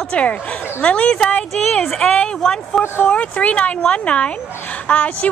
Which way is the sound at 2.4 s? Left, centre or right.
Centre.